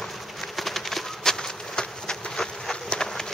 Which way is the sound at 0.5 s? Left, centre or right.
Centre.